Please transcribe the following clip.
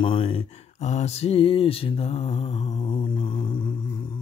আমায় আশিস দাও না।